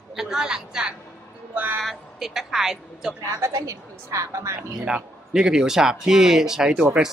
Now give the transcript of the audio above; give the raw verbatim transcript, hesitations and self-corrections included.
แล้วก็หลังจากตัวติดตะข่ายจบแล้วก็จะเห็นผิวฉาบประมาณนี้ นี้นะนี่คือผิวฉาบที่ใช้ตัว